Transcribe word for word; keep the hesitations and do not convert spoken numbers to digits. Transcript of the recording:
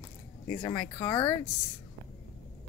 These are my cards.